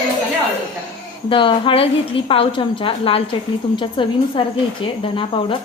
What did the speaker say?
मसाले ऑल. हळद घेतली पाव चमचा, लाल चटणी तुमच्या चवीनुसार घ्यायची, धना पावडर.